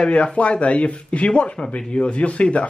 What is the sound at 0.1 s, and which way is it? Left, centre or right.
Speech, left.